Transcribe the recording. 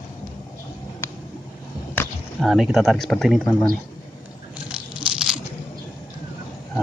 Nah, ini kita tarik seperti ini teman-teman.